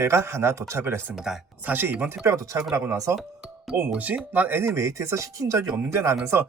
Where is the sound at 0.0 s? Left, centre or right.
Right.